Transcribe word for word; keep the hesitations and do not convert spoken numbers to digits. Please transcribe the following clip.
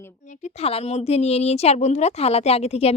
আমি একটি থালার মধ্যে নিয়ে নিয়েছি। আর বন্ধুরা, থালাতে আগে থেকে আমি